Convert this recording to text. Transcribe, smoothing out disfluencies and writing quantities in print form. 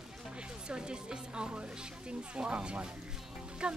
So this is our shooting spot. Come.